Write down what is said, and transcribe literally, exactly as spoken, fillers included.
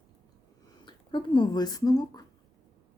Робимо висновок.